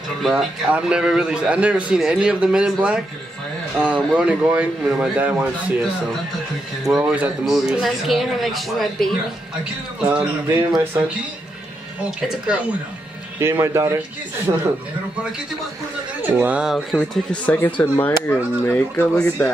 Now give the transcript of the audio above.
But I've never seen any of the Men in Black. We're only going when my dad wants to see us, so we're always at the movies. I'm carrying her like she's my baby. Getting my son. It's a girl. Getting my daughter. Wow, can we take a second to admire your makeup? Look at that.